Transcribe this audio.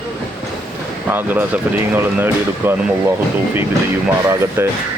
ആഗ്രഹ സഫലീങ്ങൾ നേടിയെടുക്കാനും അള്ളാഹു തൗഫീഖ് ചെയ്യുമാറാകട്ടെ.